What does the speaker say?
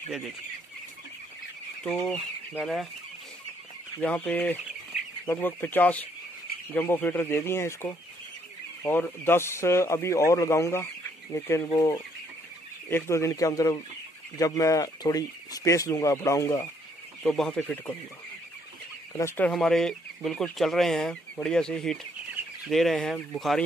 ये देखिए, तो मैंने यहाँ पे लगभग 50 जंबो फिल्टर दे दिए हैं इसको, और 10 अभी और लगाऊंगा, लेकिन वो 1-2 दिन के अंदर जब मैं थोड़ी स्पेस दूंगा, बढ़ाऊंगा, तो वहाँ पे फिट करूंगा। कनस्टर हमारे बिल्कुल चल रहे हैं, बढ़िया से हीट दे रहे हैं, बुखारी।